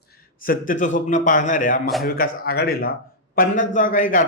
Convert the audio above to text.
सत्तेचं स्वप्न पाहणाऱ्या महाविकास आघाडीला 50 जागाही गाठ.